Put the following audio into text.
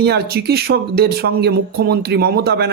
চিকিৎসকদের সঙ্গে মুখ্যমন্ত্রী মমতা ব্যানার্জি।